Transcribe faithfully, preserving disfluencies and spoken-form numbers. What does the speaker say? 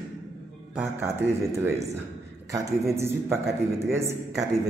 Pa katreventrèz. katrevendizuit pa katreventrèz, katreven.